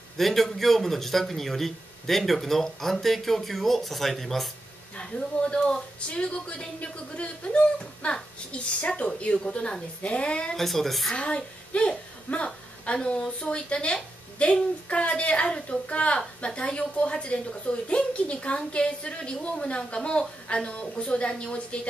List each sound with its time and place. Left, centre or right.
0.2 s a man's voice: centre
5.5 s speech: centre
10.5 s a man's voice: centre
11.1 s a woman's voice: left